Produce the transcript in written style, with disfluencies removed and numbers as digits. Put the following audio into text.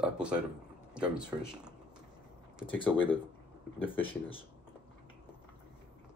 Apple cider gummies first. It takes away the fishiness.